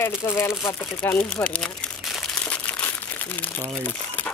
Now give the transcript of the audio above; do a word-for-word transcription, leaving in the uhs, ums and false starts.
எடுக்க வேலை பார்த்துட்டு இருக்காங்க பாருங்க.